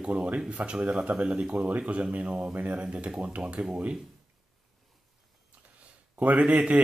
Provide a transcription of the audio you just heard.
Colori, vi faccio vedere la tabella dei colori così almeno ve ne rendete conto anche voi. Come vedete,